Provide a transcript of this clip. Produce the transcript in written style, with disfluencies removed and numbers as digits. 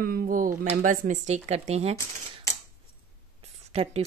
वो members mistake करते हैं। 30।